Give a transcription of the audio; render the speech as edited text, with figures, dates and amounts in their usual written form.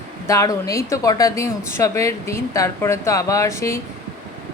দারুণ। এই তো কটা দিন উৎসবের দিন, তারপরে তো আবার সেই।